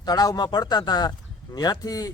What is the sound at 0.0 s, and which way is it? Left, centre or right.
Speech, left.